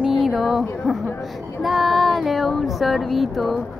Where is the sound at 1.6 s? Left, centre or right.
Centre.